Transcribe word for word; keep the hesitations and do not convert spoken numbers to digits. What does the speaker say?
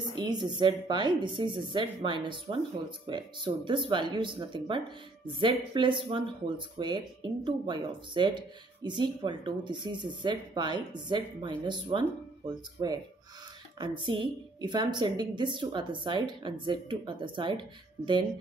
This is z by this is z minus one whole square. So this value is nothing but z plus one whole square into y of z is equal to this is z by z minus one whole square. And see, if I am sending this to other side and z to other side, then